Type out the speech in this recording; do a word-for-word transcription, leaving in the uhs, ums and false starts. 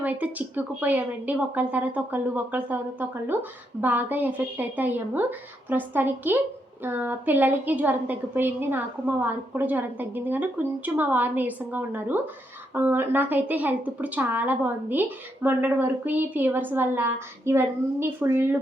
మేమైతే చిక్కుకుపోయామండి. ఒకళ్ళ తర్వాత ఒకళ్ళు, ఒకళ్ళ తర్వాత ఒకళ్ళు బాగా ఎఫెక్ట్ అయితే అయ్యాము. ప్రస్తుతానికి పిల్లలకి జ్వరం తగ్గిపోయింది, నాకు మా వారికి కూడా జ్వరం తగ్గింది. కానీ కొంచెం మా వారు నీరసంగా ఉన్నారు. నాకైతే హెల్త్ ఇప్పుడు చాలా బాగుంది. మొన్నటి వరకు ఈ ఫీవర్స్ వల్ల ఇవన్నీ ఫుల్.